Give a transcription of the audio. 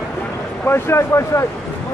One sec, one sec.